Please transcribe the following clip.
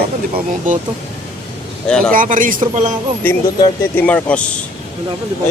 Hindi pa bumoboto. Ayan ah. Magpaparehistro pa lang ako. Team Duterte, Team Marcos. Wala pa, di pa.